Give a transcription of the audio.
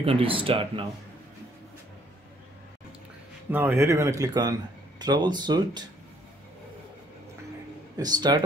On restart now. Now here you're going to click on troubleshoot, start.